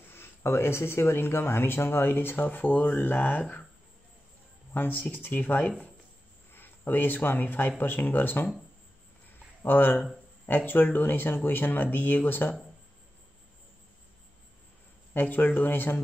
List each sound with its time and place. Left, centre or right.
0.1 s speech: left
4.7 s speech: left
9.6 s speech: left
15.1 s speech: left